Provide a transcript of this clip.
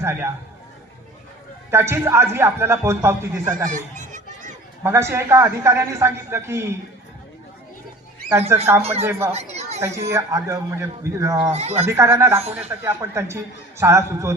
झाल्या, त्याचीच आज ही आपल्याला पोचपावती दिसत आहे. मगाशी एका अधिकाऱ्याने सांगितलं की त्यांचं काम म्हणजे त्यांची म्हणजे अधिकाऱ्यांना दाखवण्यासाठी आपण त्यांची शाळा सुचवतो.